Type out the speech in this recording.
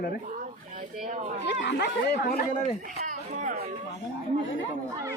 ए, phone गेला रे.